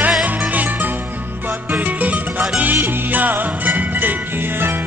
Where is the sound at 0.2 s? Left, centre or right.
Right.